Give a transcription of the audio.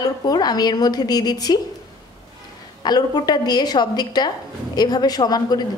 আলুর পুর আমি এর মধ্যে দিয়ে দিচ্ছি। আলুর পুরটা দিয়ে সব দিকটা এভাবে সমান করে।